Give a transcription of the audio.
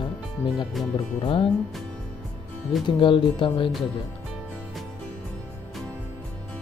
minyaknya berkurang, nanti tinggal ditambahin saja.